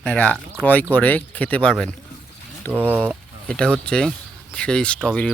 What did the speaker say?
আপনারা ক্রয় করে খেতে পারবেন। তো এটা হচ্ছে সেই স্ট্রবেরি।